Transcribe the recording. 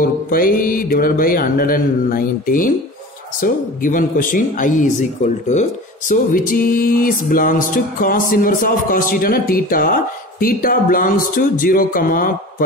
Pi divided by 119. So given question I is equal to, so which is belongs to cos inverse of cos theta, theta, theta belongs to 0 comma.